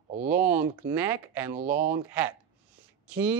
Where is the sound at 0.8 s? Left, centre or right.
Centre.